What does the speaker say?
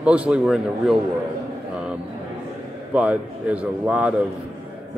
Mostly we're in the real world, but there's a lot of